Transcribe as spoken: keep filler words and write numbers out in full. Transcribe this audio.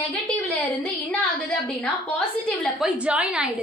நெகட்டிவ்ல இருந்து என்ன ஆகுது அப்படின்னா பாசிட்டிவ்ல போய் ஜாயின் ஆயிடுது.